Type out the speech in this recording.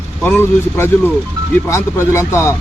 పనులు చూసి ప్రజలు, ఈ ప్రాంత ప్రజలంతా.